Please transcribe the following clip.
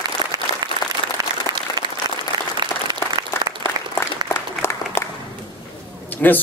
Nel